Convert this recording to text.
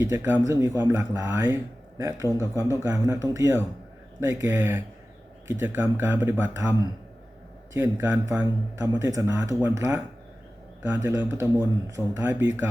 กิจกรรมซึ่งมีความหลากหลาย และตรงกับความต้องการของนักท่องเที่ยว ได้แก่ กิจกรรมการปฏิบัติธรรม เช่น การฟังธรรมเทศนาทุกวันพระ การเจริญพุทธมนต์ส่งท้ายปีเก่า